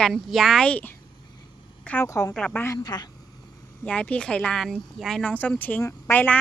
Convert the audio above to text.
กันย้าย ข้าวของกลับบ้านค่ะ ย้ายพี่ไขลาน ย้ายน้องส้มเช้งไปละ